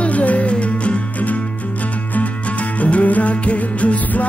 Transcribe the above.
When I can just fly.